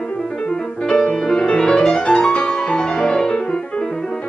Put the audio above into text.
(no speech)